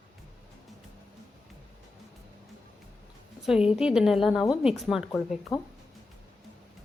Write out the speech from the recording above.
So ಈ ರೀತಿ ಇದನ್ನೆಲ್ಲ ನಾವು ಮಿಕ್ಸ್ ಮಾಡ್ಕೊಳ್ಬೇಕು.